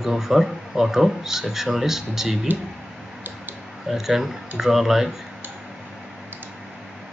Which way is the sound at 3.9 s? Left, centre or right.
Centre.